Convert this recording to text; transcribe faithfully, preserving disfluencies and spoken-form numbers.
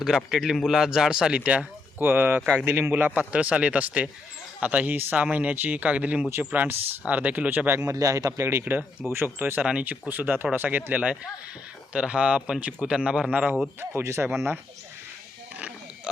Grafted लिंबूला जाड साल येत्या, क- कागदी लिंबूला पातळ साल येत असते. आता ही सहा महिन्याची कागदी लिंबूचे प्लांट्स अर्ध्या किलोच्या बॅगमधले आहेत आपल्याकडे. इकडं बघू शकतोय, सरांनी चिक्कूसुद्धा थोडासा घेतलेला आहे. तर हा आपण चिक्कू त्यांना भरणार आहोत, फौजी साहेबांना.